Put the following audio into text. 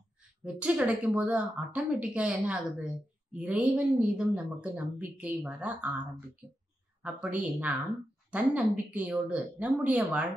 வெற்றி கிடைக்கும் போது ஆட்டோமேட்டிக்காக என்ன ஆகுது? இறைவன் மீதும் நமக்கு நம்பிக்கை வர ஆரம்பிக்கும். அப்படி நாம் தன் நம்பிக்கையோடு நம்முடைய வாழ்க்கை.